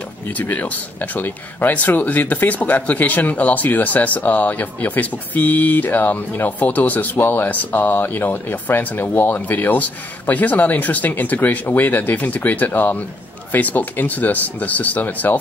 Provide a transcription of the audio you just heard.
YouTube videos, naturally. Right? So the Facebook application allows you to access your Facebook feed, photos, as well as your friends and your wall and videos. But here's another interesting integration way that they've integrated Facebook into the system itself.